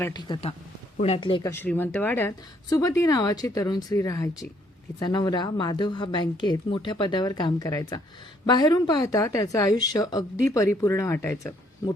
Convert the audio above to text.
मराठी कथा. पुण्यातल्या एका श्रीमंत वाड्यात सुमती नावाची तरुण स्त्री राहायची. तिचा नवरा माधव हा बँकेत मोठ्या पदावर काम करायचा. बाहेरून पाहता त्याचं आयुष्य अगदी परिपूर्ण वाटायचं.